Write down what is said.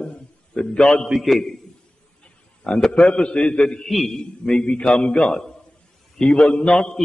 that God became him. And the purpose is that he may become God. He will not